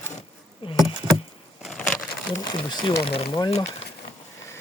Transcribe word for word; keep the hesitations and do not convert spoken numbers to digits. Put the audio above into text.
Вроде бы сіла нормально.